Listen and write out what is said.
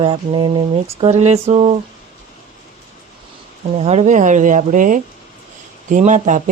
આપણે એને મિક્સ કરી લઈશું અને હળવે હળવે આપણે ધીમા તાપે.